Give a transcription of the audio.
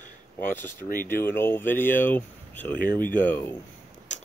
Wants us to redo an old video, so here we go.